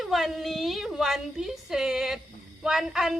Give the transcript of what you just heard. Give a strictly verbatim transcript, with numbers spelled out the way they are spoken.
วันนี้วันพิเศษ วันอัน